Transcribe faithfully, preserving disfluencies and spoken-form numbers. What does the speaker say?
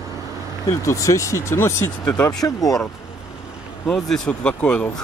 Или тут все Сити. Ну, Сити это вообще город. Ну, вот здесь вот такой вот.